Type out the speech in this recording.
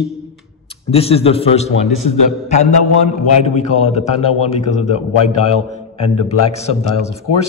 This is the first one. This is the Panda one. Why do we call it the Panda one? Because of the white dial and the black subdials, of course.